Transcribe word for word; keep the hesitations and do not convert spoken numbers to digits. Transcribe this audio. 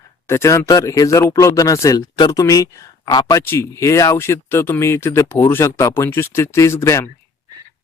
त्याच्यानंतर हे जर उपलब्ध नसेल तर तुम्ही आपाची हे औषध तर तुम्ही तिथे फवारू शकता, पंचवीस ते तीस ग्रॅम.